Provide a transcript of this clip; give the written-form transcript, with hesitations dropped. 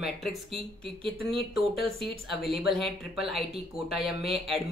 Matrix की कि कितनी total seats available हैं IIIT Kottayam में।